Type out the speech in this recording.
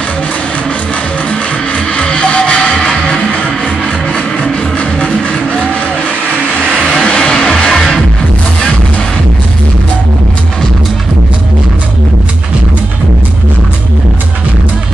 (no speech)